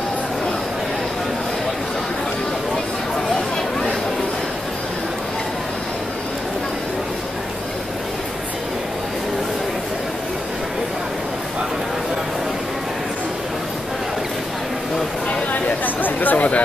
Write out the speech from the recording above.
Yes, just over there.